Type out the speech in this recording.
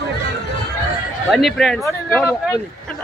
ಬನ್ನಿ ಫ್ರೆಂಡ್ಸ್, ನೋಡುವ ಬನ್ನಿ.